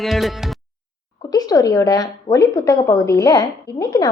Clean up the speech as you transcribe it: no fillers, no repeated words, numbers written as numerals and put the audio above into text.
குட்டி ஸ்டோரியோட ஒலி புத்தக பகுதியில் இன்னைக்கு நான்.